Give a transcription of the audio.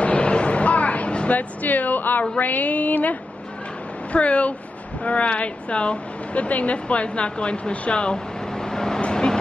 All right. Let's do a rain proof. All right, so good thing this boy is not going to a show.